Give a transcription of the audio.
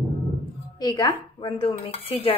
ಈಗ ಒಂದು mixie jar.